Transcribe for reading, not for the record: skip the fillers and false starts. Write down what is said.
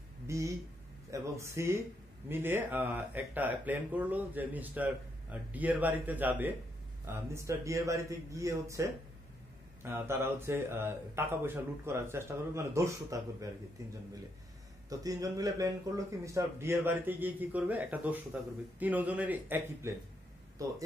B এবং C মিলে একটা প্ল্যান করলো যে মিস্টার ডি এর বাড়িতে যাবে। মিস্টার ডি এর বাড়িতে গিয়ে হচ্ছে তারা হচ্ছে টাকা পয়সা লুট করার চেষ্টা করবে, মানে দস্যুতা করবে আর কি তিনজন মিলে। তো তিনজন মিলে প্ল্যান করলো কি মিস্টার ডি এর বাড়িতে গিয়ে কি করবে, একটা দস্যুতা করবে। তিনজনেরই একই প্ল্যান। তো।